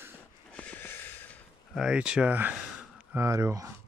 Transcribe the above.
Aici are o